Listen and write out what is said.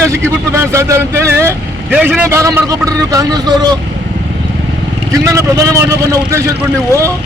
ದೇಶಕ್ಕೆ ಇಬ್ಬರು ಪ್ರಧಾನಿ ಸಾಧ್ಯ ಅಂತೇಳಿ ದೇಶನೇ ಭಾಗ ಮಾಡ್ಕೊಬಿಟ್ರಿ ನೀವು ಕಾಂಗ್ರೆಸ್ನವರು. ಜಿನ್ನನ್ನ ಪ್ರಧಾನಿ ಮಾಡ್ಬೇಕು ಅನ್ನೋ ಉದ್ದೇಶ ಇಟ್ಕೊಂಡು ನೀವು.